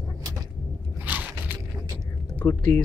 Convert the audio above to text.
Kurtis.